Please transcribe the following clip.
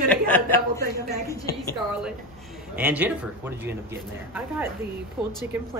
I got a double thing of mac and cheese, Carly. And Jennifer, what did you end up getting there? I got the pulled chicken.